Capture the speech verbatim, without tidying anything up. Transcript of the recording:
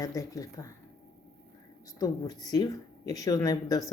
Декілька стовбурців. Якщо з нею буде все.